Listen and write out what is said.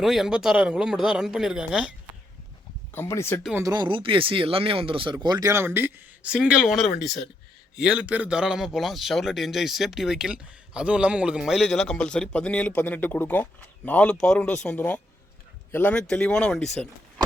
வெறும் 86,000 கிலோமீட்டர் தான் ரன் பண்ணியிருக்காங்க. கம்பெனி செட்டு வந்துடும், ரூப் ஏசி எல்லாமே வந்துடும் சார். குவாலிட்டியான வண்டி, சிங்கிள் ஓனர் வண்டி சார். ஏழு பேர் தாராளமாக போகலாம். Chevrolet enjoy safety vehicle. அதுவும் இல்லாமல் உங்களுக்கு மைலேஜ் எல்லாம் கம்பல்சரி 17, 18 கொடுக்கும். நாலு பவர் விண்டோஸ் வந்துடும். எல்லாமே தெளிவான வண்டி சார்.